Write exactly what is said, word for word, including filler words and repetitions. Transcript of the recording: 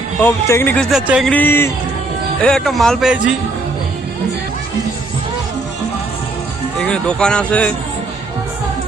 ও চেংড়ি খুঁজতে, চেংড়ি। এই একটা মাল পেয়েছি। এখানে দোকান আছে।